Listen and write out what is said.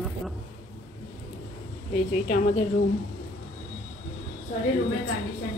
এই যে এটা আমাদের রুম। সরি, রুমের কন্ডিশন।